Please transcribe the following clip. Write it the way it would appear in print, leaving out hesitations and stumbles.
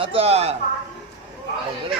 आता.